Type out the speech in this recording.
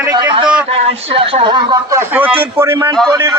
কিন্তু প্রচুর পরিমাণ ট্রলি।